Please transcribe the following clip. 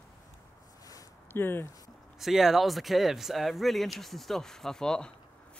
Yeah. So yeah, that was the caves. Really interesting stuff, I thought.